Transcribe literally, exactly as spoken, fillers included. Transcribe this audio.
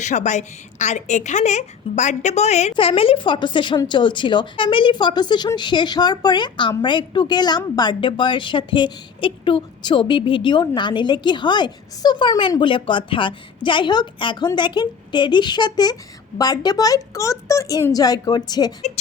সবাই। আর এখানে বার্থডে বয়ের family photo session চলছিল। Family photo session শেষ হওয়ার পরে আমরা একটু গেলাম বার্থডে বয়ের সাথে একটু ছবি ভিডিও না নিলে কি হয়, সুপারম্যান বলে কথা। যাই হোক, এখন দেখেন টেডির সাথে বার্থডে বয় কত এনজয় করছে।